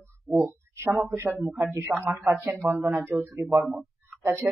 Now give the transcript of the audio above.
ও শ্যামাপ্রসাদ মুখার্জী সম্মান পাচ্ছেন বন্দনা চৌধুরী বর্মন। তাছাড়া।